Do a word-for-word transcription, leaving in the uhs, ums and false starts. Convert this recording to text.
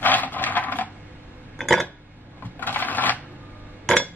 (no speech)